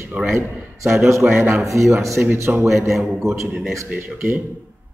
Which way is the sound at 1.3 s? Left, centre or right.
Right.